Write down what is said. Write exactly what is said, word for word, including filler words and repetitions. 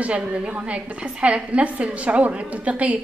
اللي هون هيك بتحس حالك نفس الشعور اللي بتلتقيه.